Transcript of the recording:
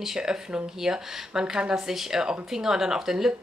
Öffnung hier. Man kann das sich auf dem Finger und dann auf den Lippen.